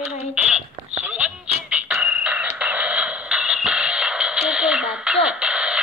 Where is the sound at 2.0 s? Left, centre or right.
Right.